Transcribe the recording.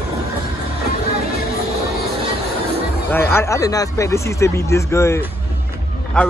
Like, I did not expect the seats to be this good. I